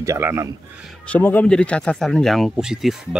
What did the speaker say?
Jalanan. Semoga menjadi catatan yang positif.